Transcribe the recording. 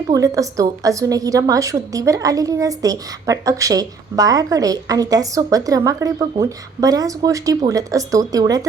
बोलत असतो. अजूनही रमा शुद्धीवर आलेली नसते, पण अक्षय बाळाकडे आणि त्याचसोबत रमाकडे बघून बऱ्याच गोष्टी बोलत असतो. तेवढ्यातच.